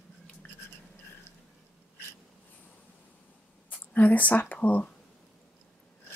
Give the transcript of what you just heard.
Now this apple.